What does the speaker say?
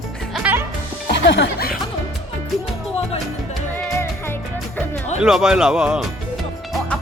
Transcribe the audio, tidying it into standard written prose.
아니, 엄청난 금은보화가 있는데. 일로 와봐, 일로 와봐.